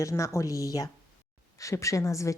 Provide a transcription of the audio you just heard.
Олія. Шипшина.